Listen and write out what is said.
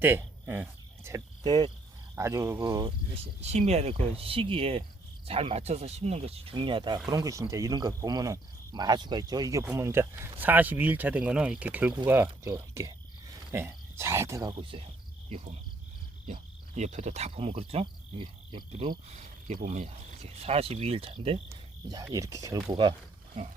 제때 아주 그 심해야 될 그 시기에 잘 맞춰서 심는 것이 중요하다. 그런 것이 이제 이런 거 보면은 마수가 있죠. 이게 보면 이제 42일차 된 거는 이렇게 결구가 이렇게 잘 돼가고 있어요. 이게 보면 옆에도 다 보면 그렇죠. 이게 옆에도 이게 보면 이렇게 42일차인데 이제 이렇게 결구가.